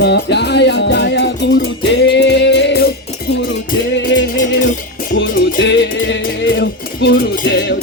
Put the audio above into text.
Jaya Jaya Gurudev, Gurudev, Gurudev, Gurudev.